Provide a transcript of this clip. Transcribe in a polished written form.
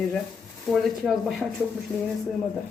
Bu arada kiraz bayağı çokmuş, leğene sığmadı.